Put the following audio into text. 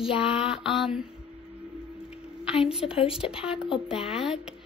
Yeah, I'm supposed to pack a bag.